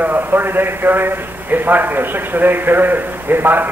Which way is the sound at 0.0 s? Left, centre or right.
Right.